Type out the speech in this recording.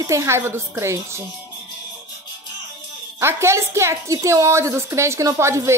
Tem raiva dos crentes. Aqueles que têm ódio dos crentes, que não pode ver.